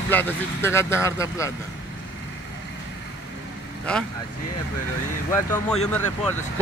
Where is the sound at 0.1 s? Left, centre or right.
Centre.